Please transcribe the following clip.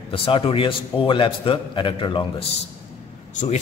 The sartorius overlaps the adductor longus. So